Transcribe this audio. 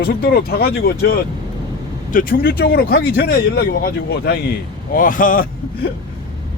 고속도로 타가지고 저 충주 쪽으로 가기 전에 연락이 와가지고 다행히. 와.